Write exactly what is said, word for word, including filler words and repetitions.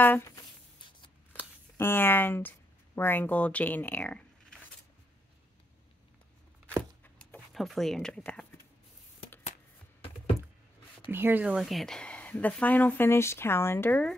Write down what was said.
And Roaring Gold Jane Eyre. Hopefully you enjoyed that. And here's a look at the final finished calendar.